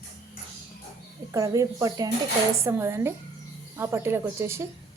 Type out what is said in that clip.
ఇక్కడ వీపు పట్టి అంటే ఇక్కడ వేస్తాం కదండి, ఆ పట్టీలకు వచ్చేసి.